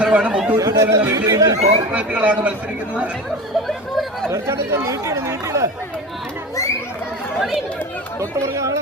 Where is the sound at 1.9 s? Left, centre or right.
Centre.